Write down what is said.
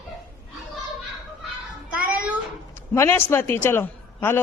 કારેલું. વનસ્પતિ. ચલો, હાલો.